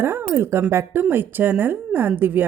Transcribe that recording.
Welcome back to my channel. ನಾನು ದಿವ್ಯಾ.